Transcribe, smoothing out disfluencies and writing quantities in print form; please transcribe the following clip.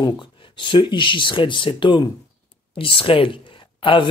Donc, ce Ish Israël, cet homme Israël,